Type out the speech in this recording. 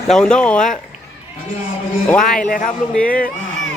เจ้าโน่ฮะ ไหวเลยครับลูกนี้